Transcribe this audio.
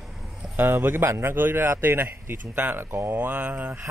Với cái bản Ranger AT này thì chúng ta đã có.